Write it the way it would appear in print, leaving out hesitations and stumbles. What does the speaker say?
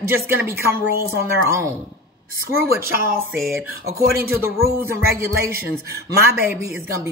Just going to become royals on their own. Screw what y'all said. According to the rules and regulations, my baby is going to be